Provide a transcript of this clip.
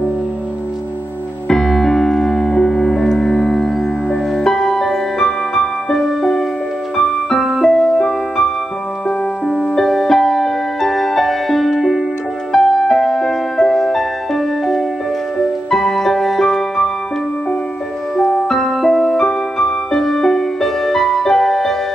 (no speech)